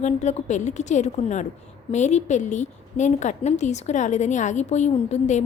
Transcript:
గంటలకు పెళ్ళికి చేరుకున్నాడు. మేరీ పెళ్ళి నేను కట్నం తీసుకురాలేదని ఆగిపోయి ఉంటుందేమో.